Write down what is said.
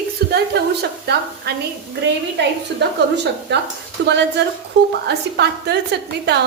सुद्धा ठेवू शकता आणि ग्रेव्ही टाईपसुद्धा करू शकता. तुम्हाला जर खूप अशी पातळ चटणी.